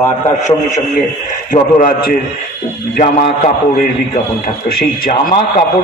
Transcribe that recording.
আর তার সঙ্গে সঙ্গে যত রাজ্যের জামা কাপড়ের বিজ্ঞাপন থাকতো, সেই জামা কাপড়।